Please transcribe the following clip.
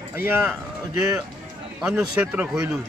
અહીંયા જે અન્ન ક્ષેત્ર ખોલ્યું છે.